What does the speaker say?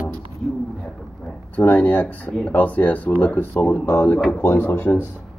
290X LCS with liquid cooling solutions.